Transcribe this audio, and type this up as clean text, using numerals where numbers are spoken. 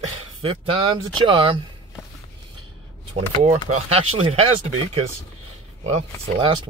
Fifth time's a charm. 24. Well, actually, it has to be because, well, it's the last